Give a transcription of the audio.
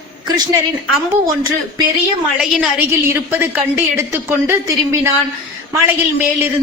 கிருஷ்ணரின் அம்பு ஒன்று பெரிய மலையின் அருகில் இருப்பது கண்டு எடுத்துக்கொண்டு திரும்பினான். மலையில் மேலிருந்து.